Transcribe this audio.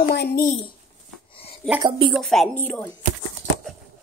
My knee like a big old fat needle.